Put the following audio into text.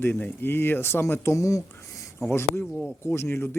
І саме тому важливо кожній людині.